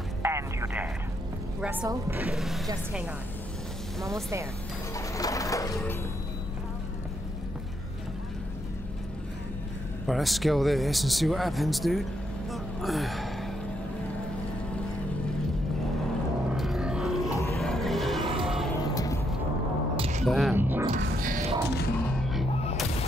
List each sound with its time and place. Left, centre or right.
0.2 s a sound: centre
1.6 s speech: centre
4.9 s a sound: centre
10.0 s speech: centre
16.5 s music: centre
20.0 s single-lens reflex camera: right
20.2 s music: centre
20.9 s music: right
21.4 s music: centre